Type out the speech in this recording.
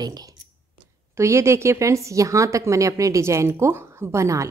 तो ये देखिए फ्रेंड्स, यहाँ तक मैंने अपने डिजाइन को बना लिया।